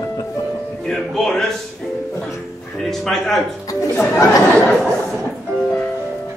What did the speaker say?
Ik ben Boris en ik smijt uit.